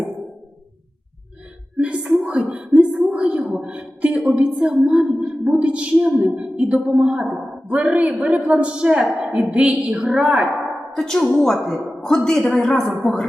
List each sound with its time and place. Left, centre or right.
1.8 s a woman's voice: centre
10.9 s a woman's voice: centre